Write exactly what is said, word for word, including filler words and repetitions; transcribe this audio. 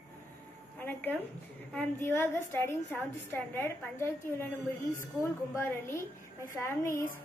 வணக்கம். I am Diwakar, studying seventh standard, Panchayat Union Middle School, Kumbarali. My family is.